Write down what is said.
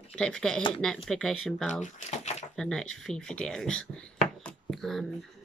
Don't forget to hit notification bell for the next few videos.